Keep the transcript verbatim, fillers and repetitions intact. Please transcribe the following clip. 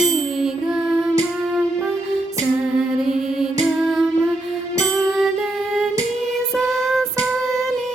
రి గ మ ప స రి గ మ ప ద ని స స.